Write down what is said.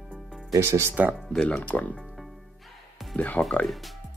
Es esta del halcón, de Hawkeye.